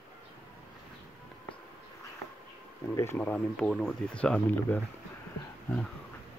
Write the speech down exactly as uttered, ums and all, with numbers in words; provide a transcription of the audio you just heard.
Yan guys, maraming puno dito sa aming lugar. Ah.